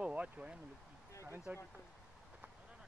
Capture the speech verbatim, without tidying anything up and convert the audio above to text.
Watch, why am I looking? seven thirty.